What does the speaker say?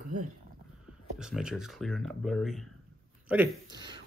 Good. Just make sure it's clear and not blurry. Okay.